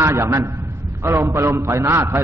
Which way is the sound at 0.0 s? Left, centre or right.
Right.